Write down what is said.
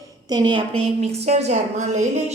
તેને આપણે એક મિક્સર જારમાં લઈ લઈશું.